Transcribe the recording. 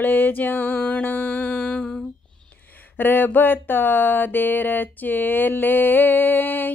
जाना। रे बता दे रे चेले।